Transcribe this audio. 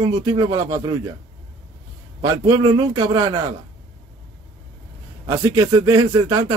Combustible para la patrulla. Para el pueblo nunca habrá nada. Así que déjense de tanta.